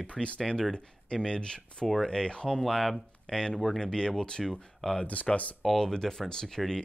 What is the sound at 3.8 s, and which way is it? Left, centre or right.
Speech, left.